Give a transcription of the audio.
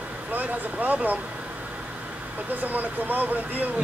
Floyd has a problem, but doesn't want to come over and deal with.